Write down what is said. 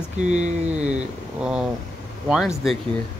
इसकी पॉइंट्स देखिए।